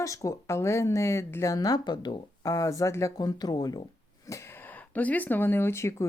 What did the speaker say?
Але не для нападу, а задля контролю. Ну, звісно, вони очікують.